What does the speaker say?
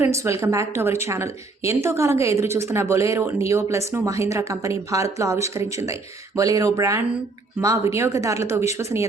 Friends, welcome back to our channel. ఎంతో కాలంగా ఎదురు చూస్తున్న బొలేరో నియో ప్లస్ను మహీంద్రా కంపెనీ భారత్లో ఆవిష్కరించింది. బొలేరో బ్రాండ్ మా వినియోగదారులతో విశ్వసనీయత.